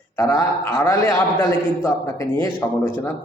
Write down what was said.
তারা আড়ালে আবডালে কিন্তু আপনাকে নিয়ে সমালোচনা।